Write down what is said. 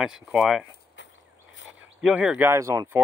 Nice and quiet. You'll hear guys on